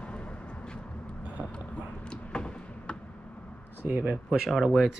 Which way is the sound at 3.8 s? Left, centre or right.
Right.